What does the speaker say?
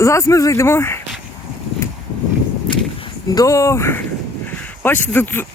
Зараз ми вже йдемо до. Бачите, тут.